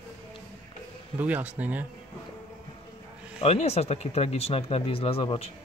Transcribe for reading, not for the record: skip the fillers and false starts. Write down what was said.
Był jasny, nie? Ale nie jest aż taki tragiczny jak na diesla, zobacz.